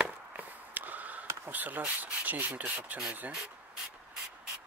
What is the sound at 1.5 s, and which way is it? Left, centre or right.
Speech, right.